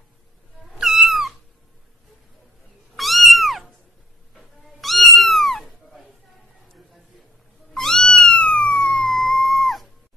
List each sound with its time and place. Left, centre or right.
0.7 s cat: centre
3.0 s cat: centre
7.7 s cat: centre